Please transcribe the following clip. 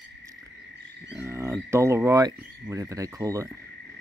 Dolerite, whatever they call it.